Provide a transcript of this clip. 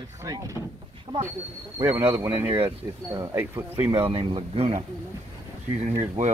Let's see. Come on. We have another one in here. It's an 8-foot female named Laguna. She's in here as well.